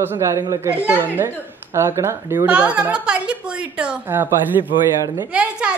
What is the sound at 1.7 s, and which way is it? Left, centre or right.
Speech, right.